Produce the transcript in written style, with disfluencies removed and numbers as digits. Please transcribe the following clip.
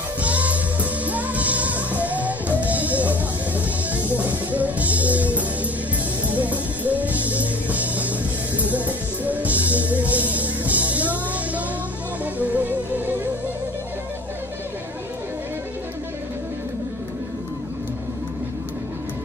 You won't break me. You won't take me. You won't shake me. No, no, no, no, no.